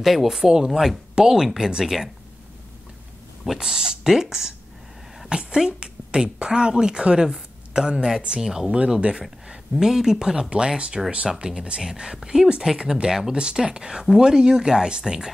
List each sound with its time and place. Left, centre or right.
0.0 s speech: centre
1.1 s speech: centre
3.5 s speech: centre
8.7 s speech: right